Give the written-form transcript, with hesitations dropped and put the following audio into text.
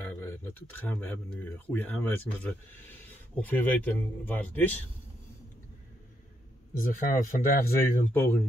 Naartoe te gaan. We hebben nu een goede aanwijzing dat we ongeveer weten waar het is. Dus dan gaan we vandaag eens even een poging.